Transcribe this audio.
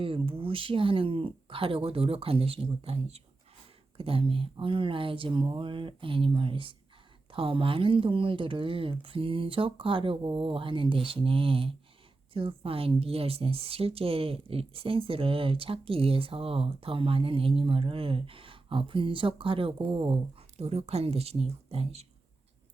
무시하는 하려고 노력한 대신 이것도 아니죠. 그 다음에 analyze more animals, 더 많은 동물들을 분석하려고 하는 대신에 to find real sense, 실제 센스를 찾기 위해서 더 많은 animal을 분석하려고 노력하는 대신에 이것도 아니죠.